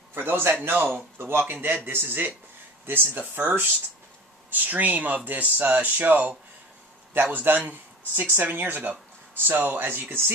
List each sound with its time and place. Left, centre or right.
0.2 s speech: right
7.3 s speech: right